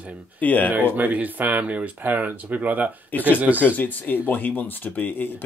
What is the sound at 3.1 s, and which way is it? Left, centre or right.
Speech, left.